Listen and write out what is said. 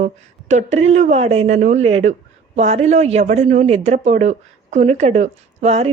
తొట్రిల్లువాడైనను లేడు. వారిలో ఎవడునూ నిద్రపోడు, కునుకడు. వారి.